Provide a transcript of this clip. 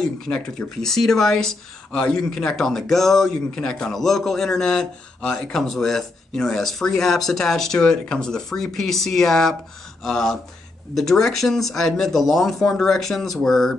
You can connect with your PC device. You can connect on the go. You can connect on a local internet. It comes with, you know, it has free apps attached to it. It comes with a free PC app. The directions, I admit the long form directions were